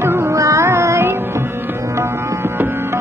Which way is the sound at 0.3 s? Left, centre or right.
Right.